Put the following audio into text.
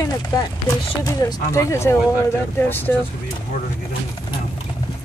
In the back, there should be those things that say all the way back there still. It's gonna be even harder to get in now.